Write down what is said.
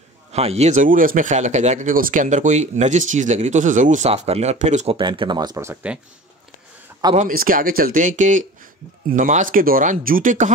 हाँ, ये ज़रूर है, उसमें ख्याल रखा जाएगा कि उसके अंदर कोई नजिस चीज़ लग रही है तो उसे ज़रूर साफ़ कर लें और फिर उसको पहन कर नमाज़ पढ़ सकते हैं। अब हम इसके आगे चलते हैं कि नमाज के दौरान जूते कहाँ